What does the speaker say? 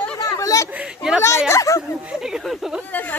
Balik! Hirap na yan.